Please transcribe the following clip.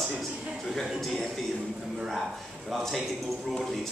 Talking about the DFE and morale, but I'll take it more broadly.